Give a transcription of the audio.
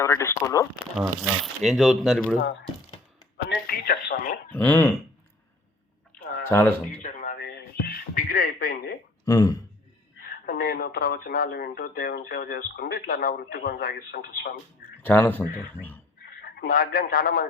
Reddy school. ఏం చదువుతున్నారు ఇప్పుడు? నేను టీచర్ స్వామి. చాలా సంతోషం. టీచర్, నాది డిగ్రీ అయిపోయింది. నేను ప్రవచనాలు వింటూ దేవుని సేవ చేసుకుంటూ ఇట్లా నా వృత్తి కొనసాగిస్తుంటాను స్వామి. చాలా సంతోషం. నాకు కానీ చాలా మంది.